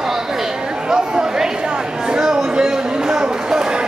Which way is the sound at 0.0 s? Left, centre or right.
Centre.